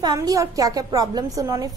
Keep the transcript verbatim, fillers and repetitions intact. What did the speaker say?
Family और क्या क्या प्रॉब्लम्स उन्होंने।